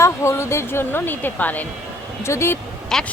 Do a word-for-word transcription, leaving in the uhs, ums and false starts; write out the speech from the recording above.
হলুদের জন্য নিতে পারেন। যদি।